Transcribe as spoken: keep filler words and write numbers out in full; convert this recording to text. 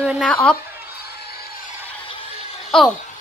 Now up. Oh.